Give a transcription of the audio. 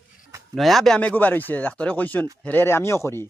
নয়া ব্যায়াম এগু বার অইছে, ডাক্তরে কইছইন, হেরে হেরে আমিও করি।